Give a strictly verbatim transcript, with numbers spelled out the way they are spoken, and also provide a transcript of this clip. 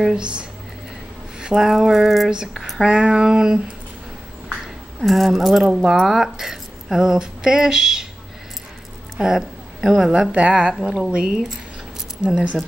Flowers, a crown, um, a little lock, a little fish. Uh, oh, I love that little leaf. And then there's a